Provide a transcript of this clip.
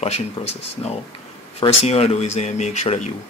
Flashing process. Now, first thing you want to do is make sure that you